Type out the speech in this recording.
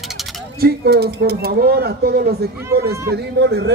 Chicos, por favor, a todos los equipos les pedimos, les